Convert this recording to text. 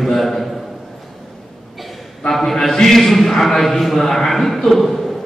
Ibadi. Tapi azizun alaihi ma anittum.